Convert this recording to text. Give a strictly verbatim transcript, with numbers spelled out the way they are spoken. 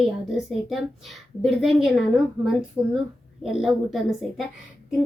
ಯಾವುದೂ ಸಹಿತ ಬಿಡ್ದಂಗೆ ನಾನು ಮಂತ್ ಫುಲ್ಲು ಎಲ್ಲ ಊಟನೂ ಸಹಿತ ತಿನ್.